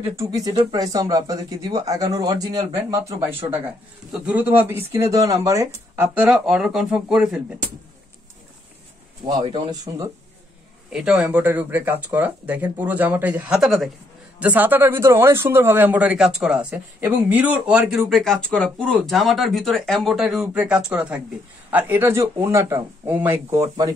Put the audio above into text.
একটা two piece, এটার price আমরা আপনাদেরকে দিব আগানোর অরিজিনাল ব্র্যান্ড মাত্র 2200 টাকায়। তো দ্রুতভাবে স্ক্রিনে দেওয়া নাম্বারে আপনারা অর্ডার কনফার্ম করে ফেলবেন। ওয়াও, এটা অনেক সুন্দর, এটাও এমব্রয়ডারির উপরে কাজ করা। দেখেন পুরো জামাটা, এই যে হাতাটা দেখেন, জাস্ট হাতাটার ভিতরে অনেক সুন্দরভাবে এমব্রয়ডারি কাজ করা আছে এবং মিরর ওয়ার্কের উপরে কাজ করা, পুরো জামাটার ভিতরে এমব্রয়ডারির উপরে কাজ করা থাকবে। আর এটার যে ওড়নাটা, ও মাই গড, মানে।